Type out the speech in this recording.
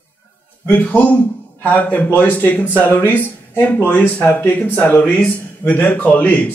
With whom have employees taken salaries? Employees have taken salaries with their colleagues.